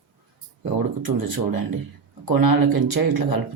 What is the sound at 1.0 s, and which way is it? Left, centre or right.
Speech, right.